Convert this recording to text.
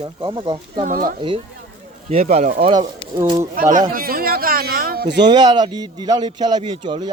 ကောင်းမကောင်းလှမလှအေးရဲပါတော့အော်လာဟိုပါလဲ ဇွန်ရကနော် ကစုံရတော့ဒီလောက်လေးဖြတ်လိုက်ပြီးကြော်လို့။